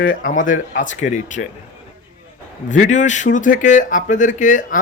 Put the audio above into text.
আমাদের আজকের এই ট্রেন। ভিডিওর শুরু থেকে আপনাদেরকে।